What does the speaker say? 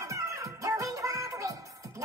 Know when to walk away.